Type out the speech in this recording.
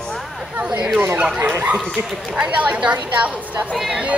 You don't want to watch it. I got like 30,000 stuff in there.